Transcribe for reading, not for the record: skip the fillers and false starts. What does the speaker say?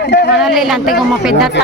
మనల్ని అంతే మా పెద్ద.